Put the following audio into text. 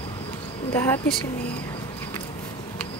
Udah habis ini.